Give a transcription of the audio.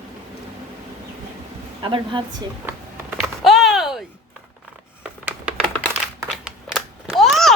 আবার ভাবছে। ওই ও।